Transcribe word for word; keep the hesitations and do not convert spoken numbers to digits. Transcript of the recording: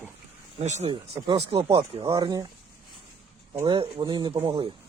Знайшли саперські лопатки, гарні, але вони їм не допомогли.